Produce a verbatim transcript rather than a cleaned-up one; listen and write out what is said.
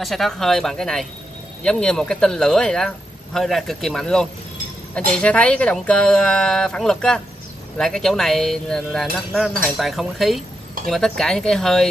Nó sẽ thoát hơi bằng cái này, giống như một cái tên lửa vậy đó, hơi ra cực kỳ mạnh luôn. Anh chị sẽ thấy cái động cơ phản lực á, là cái chỗ này là nó, nó, nó hoàn toàn không có khí, nhưng mà tất cả những cái hơi.